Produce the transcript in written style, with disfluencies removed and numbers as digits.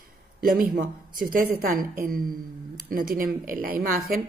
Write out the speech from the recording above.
Lo mismo, si ustedes no tienen la imagen,